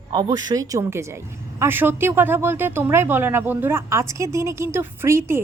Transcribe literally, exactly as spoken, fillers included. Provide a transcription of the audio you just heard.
অবশ্যই চমকে যাই। আর সত্যি কথা বলতে তোমরাই বলো না বন্ধুরা, আজকের দিনে কিন্তু ফ্রিতে।